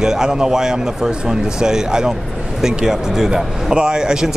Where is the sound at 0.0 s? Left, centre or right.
Centre.